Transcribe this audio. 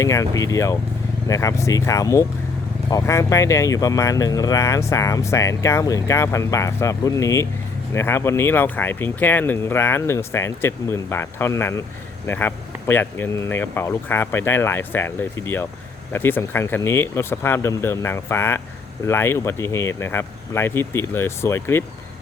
งานปีเดียวนะครับ สีขาวมุก ออกห้างป้ายแดงอยู่ประมาณ1,399,000 บาทสำหรับรุ่นนี้นะครับ วันนี้เราขายเพียงแค่1,170,000 บาทเท่านั้นนะครับ ประหยัดเงินในกระเป๋าลูกค้าไปได้หลายแสนเลยทีเดียว และที่สำคัญคันนี้รถสภาพเดิมๆนางฟ้าไร้อุบัติเหตุนะครับไร้ที่ติเลยสวยกริบ